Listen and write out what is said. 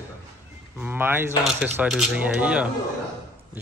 Mais um acessóriozinho aí, ó.